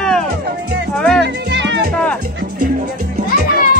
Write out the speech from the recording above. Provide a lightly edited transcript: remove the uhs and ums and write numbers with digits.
A ver, ¿dónde está?